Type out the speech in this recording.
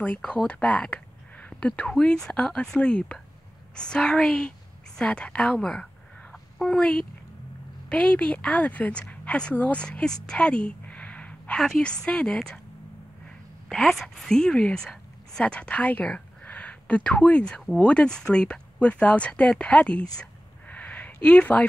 Called back. "The twins are asleep." "Sorry," said Elmer. "Only Baby Elephant has lost his teddy. Have you seen it?" "That's serious," said Tiger. "The twins wouldn't sleep without their teddies. If I